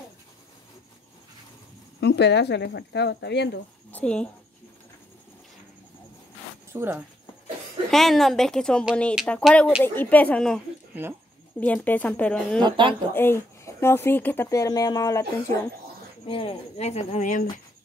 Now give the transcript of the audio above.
Un pedazo le faltaba, ¿está viendo? Sí. Sura. No, ves que son bonitas. ¿Cuál le gusta? Y pesan, ¿no? No. Bien pesan, pero no tanto. Ey, no, fíjate que esta piedra me ha llamado la atención. Mira, esa también.